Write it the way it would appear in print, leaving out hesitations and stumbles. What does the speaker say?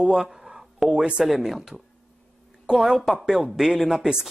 Ou esse elemento? Qual é o papel dele na pesquisa?